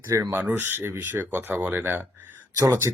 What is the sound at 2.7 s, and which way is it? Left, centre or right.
Speech, right.